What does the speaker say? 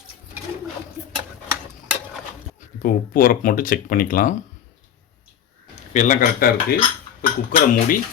இப்போ உப்பு உரப்பு மட்டும் செக் பண்ணிக்கலாம். இப்போ எல்லாம் கரெக்டாக இருக்குது. இப்போ குக்கரை மூடி.